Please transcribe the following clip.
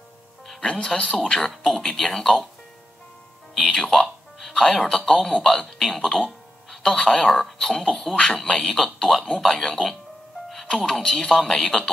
人才素质不比别人高。一句话，海尔的高木板并不多，但海尔从不忽视每一个短木板员工，注重激发每一个。